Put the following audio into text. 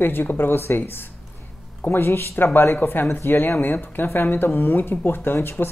Dica para vocês. Como a gente trabalha com a ferramenta de alinhamento, que é uma ferramenta muito importante que você